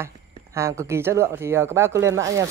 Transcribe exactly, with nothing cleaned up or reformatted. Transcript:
Hàng cực kỳ chất lượng thì các bác cứ lên mã nha em.